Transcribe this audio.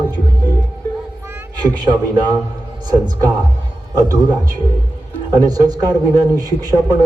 જોઈએ. શિક્ષા વિના સંસ્કાર અધૂરા છે અને સંસ્કાર વિનાની શિક્ષા પણ.